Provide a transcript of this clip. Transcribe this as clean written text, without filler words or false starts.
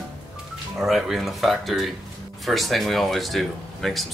All right, we in the factory. First thing we always do, make some